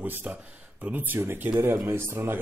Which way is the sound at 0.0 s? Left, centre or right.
Right.